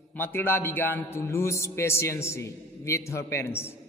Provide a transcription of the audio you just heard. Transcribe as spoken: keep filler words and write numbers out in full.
Matilda began to lose patience with her parents.